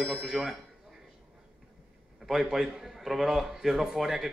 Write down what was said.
Confusione. E poi proverò, tirerò fuori anche.